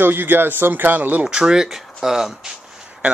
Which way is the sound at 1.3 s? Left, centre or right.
Centre.